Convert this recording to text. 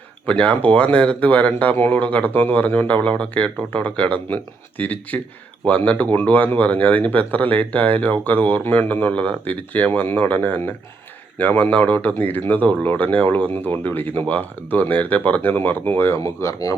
അപ്പോൾ ഞാൻ പോകാൻ നേരത്ത് വരണ്ട, മോളിവിടെ കിടന്നോന്ന് പറഞ്ഞുകൊണ്ട് അവളവിടെ കേട്ടോട്ട് അവിടെ കിടന്ന് തിരിച്ച് വന്നിട്ട് കൊണ്ടുപോകാമെന്ന് പറഞ്ഞു. അതിനിപ്പോൾ എത്ര ലേറ്റായാലും അവൾക്കത് ഓർമ്മയുണ്ടെന്നുള്ളതാണ്. തിരിച്ച് ഞാൻ വന്ന ഉടനെ തന്നെ ഞാൻ വന്ന് അവിടോട്ടൊന്ന് ഇരുന്നതേ ഉള്ളൂ. ഉടനെ അവൾ വന്ന് തോണ്ടി വിളിക്കുന്നു, വാ, എന്തുവാ നേരത്തെ പറഞ്ഞത് മറന്നുപോയോ, നമുക്ക് കറങ്ങാൻ.